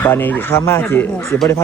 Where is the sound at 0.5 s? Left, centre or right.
Left.